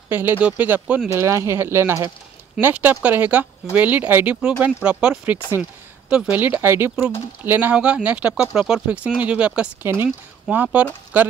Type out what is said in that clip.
पहले दो पेज आपको लेना ही लेना है। नेक्स्ट आपका रहेगा valid ID proof and proper fixing. तो valid ID proof लेना होगा। नेक्स्ट आपका प्रॉपर फिक्सिंग में जो भी आपका स्कैनिंग वहाँ पर कर।